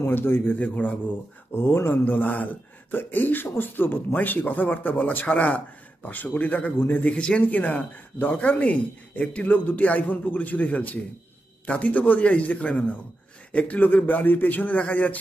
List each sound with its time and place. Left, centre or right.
0.0 s a man's voice: left
0.6 s speech: left
1.5 s speech: left
7.1 s a man's voice: left